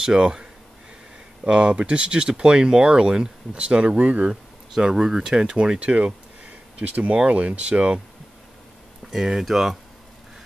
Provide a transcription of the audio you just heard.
So, but this is just a plain Marlin. It's not a Ruger. It's not a Ruger 10/22. Just a Marlin. So, and.